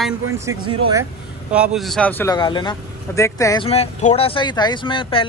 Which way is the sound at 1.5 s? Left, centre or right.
Centre.